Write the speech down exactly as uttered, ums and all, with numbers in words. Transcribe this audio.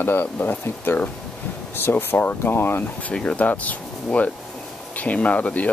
Up, but I think they're so far gone. I figure that's what came out of the